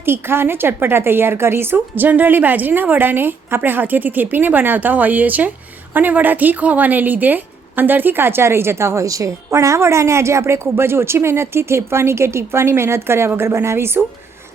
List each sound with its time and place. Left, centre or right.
0.0 s a woman's voice: right